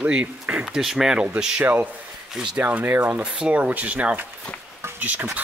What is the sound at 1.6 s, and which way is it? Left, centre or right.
Speech, right.